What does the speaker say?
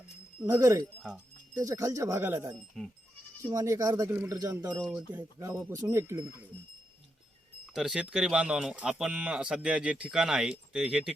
नगर आहे, त्याच्या खालच्या भागाला आहेत आम्ही. किमान एक अर्धा किलोमीटरच्या अंतरावरती आहेत, गावापासून 1 किलोमीटर. तर शेतकरी बांधवांनो, आपण सध्या जे ठिकाण आहे ते हे ठिकाण.